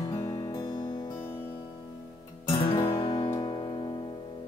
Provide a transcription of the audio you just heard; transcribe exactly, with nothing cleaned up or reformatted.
(no speech)